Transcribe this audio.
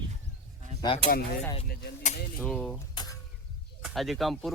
નાખવાનું છે. એટલે જલ્દી લઈ. તો આજે કામ પૂરું.